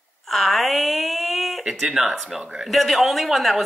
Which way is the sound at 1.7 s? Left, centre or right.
Centre.